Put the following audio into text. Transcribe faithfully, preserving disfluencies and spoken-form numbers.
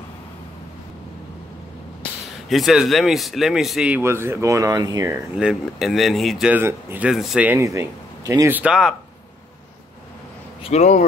He says, "Let me let me see what's going on here," and then he doesn't he doesn't say anything. Can you stop? Scoot over.